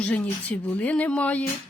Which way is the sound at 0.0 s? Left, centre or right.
Left.